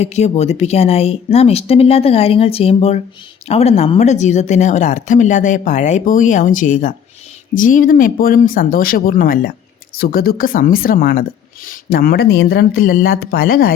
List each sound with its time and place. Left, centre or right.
0.0 s speech: left